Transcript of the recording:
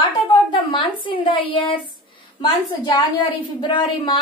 What about the months in the years? Months January, February,